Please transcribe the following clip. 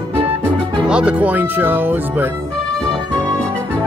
Love the coin shows, but